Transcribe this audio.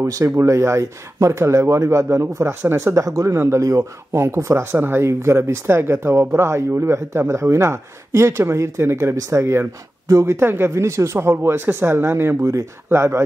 Caawisay buu leeyahay. Marka la eego, anigu aad baan ugu faraxsanahay saddex gool inaan dhaliyo. Waan ku faraxsanahay garab istaaga tababaraha iyo weliba xitaa madaxweynaha iyo jamaahiirteena garab istaagayaan. Joogitaanka Vinicius wax walba waa iska sahlanaanayaan, buu yidhi laacib.